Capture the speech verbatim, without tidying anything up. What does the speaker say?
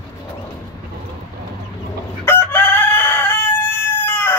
(no speech)